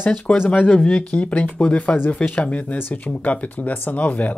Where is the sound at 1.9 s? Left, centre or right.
Left.